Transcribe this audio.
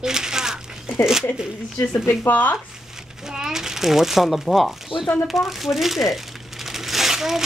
Big box. It's just a big box? Yeah. Well, what's on the box? What's on the box? What is it?